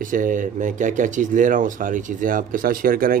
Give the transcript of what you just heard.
इसे मैं क्या क्या चीज़ ले रहा हूँ सारी चीज़ें आपके साथ शेयर करेंगे।